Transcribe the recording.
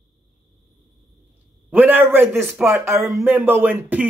When I read this part, I remember when P.